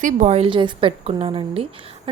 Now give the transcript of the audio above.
Boil చేసి పెట్టుకున్నానండి.